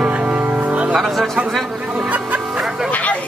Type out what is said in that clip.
관악산 참새?